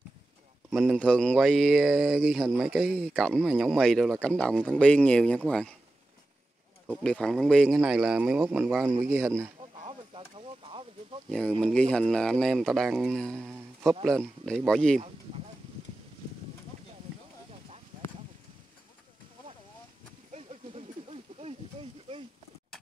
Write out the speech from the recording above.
Mình thường thường quay ghi hình mấy cái cảnh mà nhổ mì đều là cánh đồng Tân Biên nhiều nha các bạn. Thuộc địa phận Tân Biên, cái này là mai mốt mình qua mình mới ghi hình. Giờ mình ghi hình là anh em ta đang phúp lên để bỏ diêm.